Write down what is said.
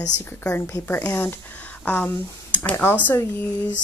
Secret Garden paper, and I also use.